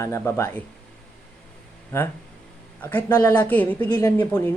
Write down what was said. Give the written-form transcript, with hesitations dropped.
Na babae. Ha? Kahit na lalaki, pipigilan niyo po ninyo.